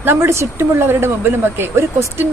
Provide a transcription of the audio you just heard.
നമ്മുടെ ചുറ്റുമുള്ളവരുടെ മുമ്പിലുമൊക്കെ ഒരു ക്വസ്റ്റ്യൻ.